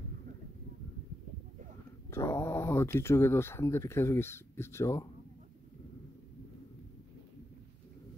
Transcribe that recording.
저 뒤쪽에도 산들이 계속 있죠.